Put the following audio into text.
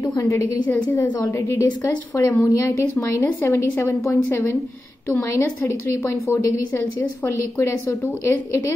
To 100 degrees Celsius, as already discussed. For ammonia, it is minus 77.7 to minus 33.4 degrees Celsius. For liquid SO2, it is